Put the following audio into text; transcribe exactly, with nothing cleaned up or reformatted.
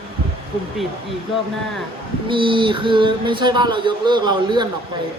กลุ่มปิดอีกรอบหน้า มีคือไม่ใช่ว่าเรายกเลิกเราเลื่อนออกไป